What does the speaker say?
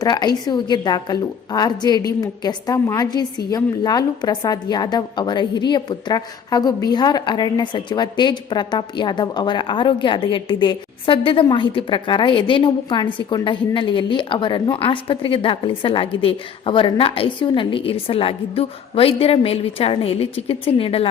ಐಸಿಯುಗೆ ದಾಖಲು. ಆರ್ಜೆಡಿ ಮುಖ್ಯಸ್ಥ, ಮಾಜಿ ಸಿಎಂ ಲಾಲು ಪ್ರಸಾದ್ ಯಾದವ್ ಅವರ ಹಿರಿಯ ಪುತ್ರ ಹಾಗೂ ಬಿಹಾರ ಅರಣ್ಯ ಸಚಿವ ತೇಜ್ ಪ್ರತಾಪ್ ಯಾದವ್ ಅವರ ಆರೋಗ್ಯ ಹದಗೆಟ್ಟಿದೆ. ಸದ್ಯದ ಮಾಹಿತಿ ಪ್ರಕಾರ ಎದೆನೋವು ಕಾಣಿಸಿಕೊಂಡ ಹಿನ್ನೆಲೆಯಲ್ಲಿ ಅವರನ್ನು ಆಸ್ಪತ್ರೆಗೆ ದಾಖಲಿಸಲಾಗಿದೆ. ಅವರನ್ನು ಐಸಿಯುನಲ್ಲಿ ಇರಿಸಲಾಗಿದ್ದು, ವೈದ್ಯರ ಮೇಲ್ವಿಚಾರಣೆಯಲ್ಲಿ ಚಿಕಿತ್ಸೆ ನೀಡಲಾಗುತ್ತಿದೆ.